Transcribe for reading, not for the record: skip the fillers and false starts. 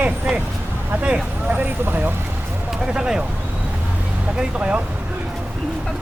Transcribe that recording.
Ate, ate, taga rito ba kayo? Taga saan kayo? Taga rito kayo?